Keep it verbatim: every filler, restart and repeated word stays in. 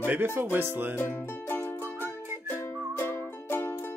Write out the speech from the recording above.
Maybe for whistling.